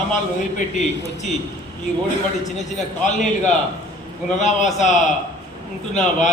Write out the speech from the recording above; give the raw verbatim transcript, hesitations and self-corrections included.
గ్రామాలను వదిలిపెట్టి వచ్చి ఈ రోడ్డు బట్టి చిన్న చిన్న కాలనీలుగా పునరావాస ఉంటున్న.